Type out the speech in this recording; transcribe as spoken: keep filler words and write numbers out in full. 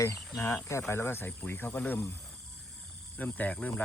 นะฮะแค่ไปแล้วก็ใส่ปุ๋ยเขาก็เริ่ม เริ่มแตกเริ่ม